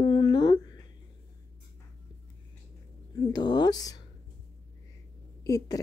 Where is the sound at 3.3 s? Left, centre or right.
Centre.